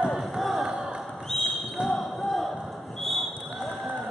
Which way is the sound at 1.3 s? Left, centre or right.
Centre.